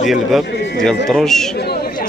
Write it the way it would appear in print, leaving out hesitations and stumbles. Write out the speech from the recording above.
ديال الباب ديال الدروج.